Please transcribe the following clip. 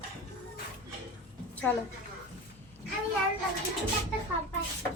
চলো। আমি জানতাম একটা সারপ্রাইজ।